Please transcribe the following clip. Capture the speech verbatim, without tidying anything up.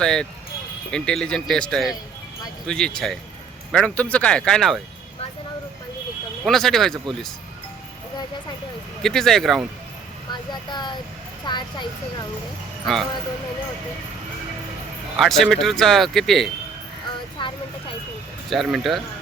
आहेत, intelligent taste आहेत. तुझी इच्छा आहे. मॅडम, तुमचं काय काय नाव आहे? माझं नाव रुपाली निकम आहे. कोणासाठी व्हायचं पोलीस? घरच्यासाठी व्हायचं. कितीचं आहे ग्राउंड? माझं आता चार चाळीसचं ग्राउंड आहे. हां. मला दोन महिने होते. आठशे मीटरचा किती आहे? अं, चार मिनटं चाळीस मिनटं. चार मिनटं.